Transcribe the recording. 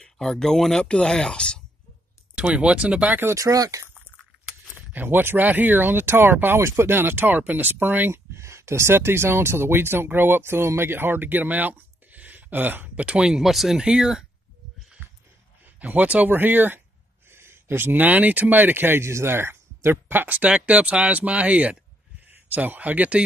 Are going up to the house. Between what's in the back of the truck and what's right here on the tarp. I always put down a tarp in the spring to set these on so the weeds don't grow up through them, make it hard to get them out. Between what's in here and what's over here, there's 90 tomato cages there. They're stacked up as high as my head. So I get these.